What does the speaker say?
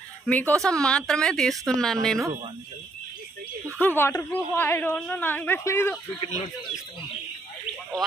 మీకోసం మాత్రమే తీస్తున్నాను నేను. Water proof I don't know, నాకు తెలీదు.